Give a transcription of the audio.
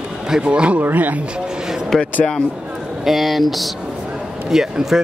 People all around. But and further.